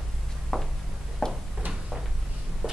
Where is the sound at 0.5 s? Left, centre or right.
Centre.